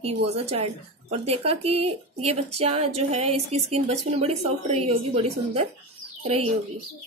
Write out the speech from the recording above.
He was a child. और देखा कि ये बच्चा जो है, इसकी स्किन बचपन में बड़ी सॉफ्ट रही होगी, बड़ी सुंदर रही होगी।